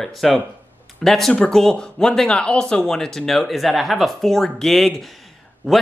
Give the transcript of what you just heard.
So that's super cool. One thing I also wanted to note is that I have a 4 gig